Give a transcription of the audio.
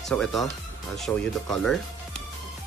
So ito, I'll show you the color.